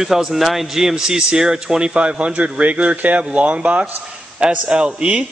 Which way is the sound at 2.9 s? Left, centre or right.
Right.